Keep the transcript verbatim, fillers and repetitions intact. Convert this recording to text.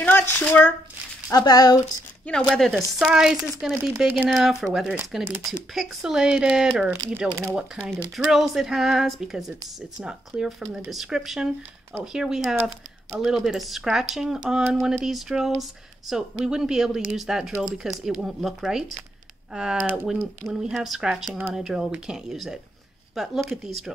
You're not sure about, you know, whether the size is gonna be big enough or whether it's gonna be too pixelated, or you don't know what kind of drills it has because it's, it's not clear from the description. Oh, here we have a little bit of scratching on one of these drills. So we wouldn't be able to use that drill because it won't look right. Uh, when, when we have scratching on a drill, we can't use it. But look at these drills.